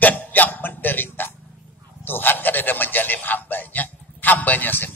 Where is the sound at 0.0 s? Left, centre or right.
Left.